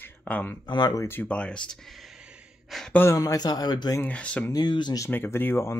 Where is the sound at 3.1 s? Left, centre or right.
Left.